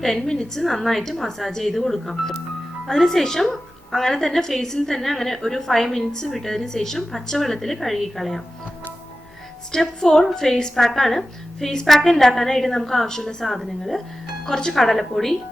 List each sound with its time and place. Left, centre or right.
0.0 s a woman's voice: centre
10.0 s a woman's voice: centre
14.4 s speech: centre
14.7 s speech: centre